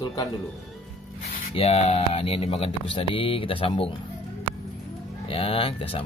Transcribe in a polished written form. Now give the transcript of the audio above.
Betulkan dulu. Ya, ini yang dimakan tikus tadi kita sambung. Ya, kita sambung.